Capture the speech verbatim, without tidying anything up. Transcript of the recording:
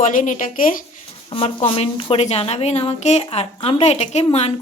বলেন এটাকে, আমার কমেন্ট করে জানাবেন আমাকে। আর আমরা এটাকে মান।